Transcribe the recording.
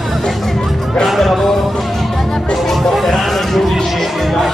Grande lavoro, porteranno i giudici.